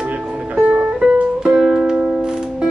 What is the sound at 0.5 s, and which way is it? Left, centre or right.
Music, right.